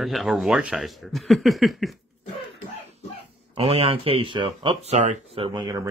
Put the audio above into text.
Or Worcester. Only on K Show. Oh, sorry. Said I'm going to bring.